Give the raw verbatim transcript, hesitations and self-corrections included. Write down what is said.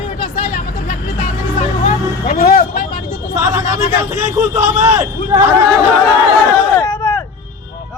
এটা চাই আমাদের ফ্যাক্টরি তাড়াতাড়ি চালু হোক, সবাই বাড়িতে স্যার, আগামীকাল থেকেই খুলতে হবে।